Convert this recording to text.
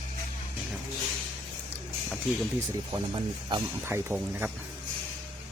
นะครับ มาที่คุณพี่สิริพรอำไพพงศ์นะครับ